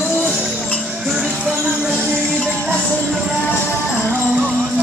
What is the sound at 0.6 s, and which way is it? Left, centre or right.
Music, left.